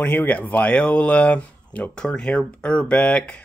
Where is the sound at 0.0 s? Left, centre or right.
Centre.